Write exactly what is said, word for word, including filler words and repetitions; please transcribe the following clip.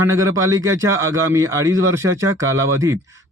महानगरपालिकेच्या आगामी अडीच वर्षाच्या कालावधीत.